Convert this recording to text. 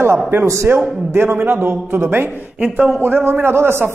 Pelo seu denominador, tudo bem? Então, o denominador dessa